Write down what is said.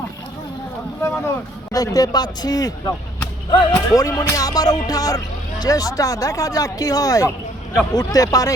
দেখতে পাচ্ছি পরিমণি আবারও উঠার চেষ্টা, দেখা যাক কি হয়, উঠতে পারে।